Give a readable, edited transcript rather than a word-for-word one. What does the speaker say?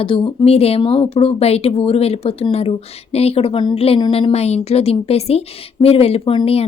మీరేమో ఇప్పుడు బయట ఊరు వెళ్ళిపోతున్నారు, నేను ఇక్కడ ఉండలేను, నన్ను మా ఇంట్లో దింపేసి మీరు వెళ్ళిపోండి.